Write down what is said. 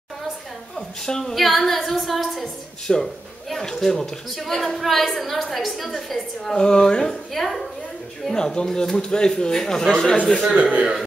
Moscow. Oh, samen? Yeah, Anna is also artist. Zo, echt helemaal te gek. She won a prize in Noordwijk Schilderfestival. Oh ja? Ja. Nou, dan moeten we even adres uitwisselen.